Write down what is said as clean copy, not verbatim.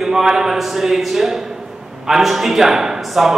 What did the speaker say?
തീരുമാനമനുസരിച്ച് അനുഷ്ഠിക്കാൻ സഭ.